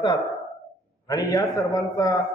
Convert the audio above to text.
आणि या सर्वांचा.